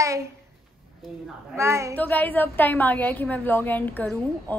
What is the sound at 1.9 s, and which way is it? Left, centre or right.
A woman's voice, centre.